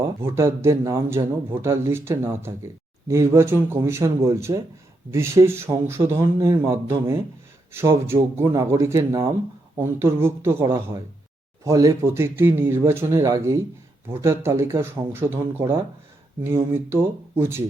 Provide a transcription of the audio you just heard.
ভোটারদের নাম যেন ভোটার লিস্টে না থাকে। নির্বাচন কমিশন বলছে, বিশেষ সংশোধনের মাধ্যমে সব যোগ্য নাগরিকের নাম অন্তর্ভুক্ত করা হয়। ফলে প্রতিটি নির্বাচনের আগেই ভোটার তালিকা সংশোধন করা নিয়মিত উচিত।